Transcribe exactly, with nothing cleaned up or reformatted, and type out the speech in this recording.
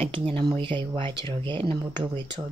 Nginya na Muigai wa Njoroge na mũndũ ũgwĩtwo.